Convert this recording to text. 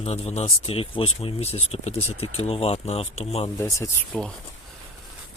На 12 рік, 8 місяць, 150 кВт на автомат, 10100.